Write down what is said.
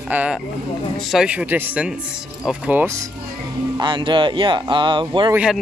Social distance, of course. And yeah, where are we heading?